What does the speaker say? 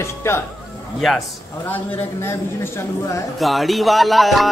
Yes. और आज मेरा एक नया बिजनेस चालू हुआ है। गाड़ी वाला।